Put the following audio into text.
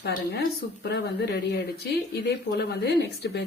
பாருங்க, சூப்பரா வந்து ரெடி ஆயிடுச்சு. இதே போல வந்து நெக்ஸ்ட் பேட்ச்.